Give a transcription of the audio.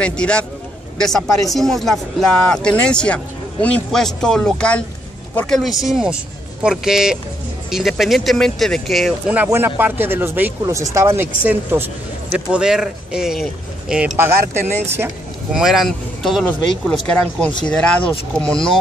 Entidad. Desaparecimos la tenencia, un impuesto local. ¿Por qué lo hicimos? Porque independientemente de que una buena parte de los vehículos estaban exentos de poder pagar tenencia, como eran todos los vehículos que eran considerados como no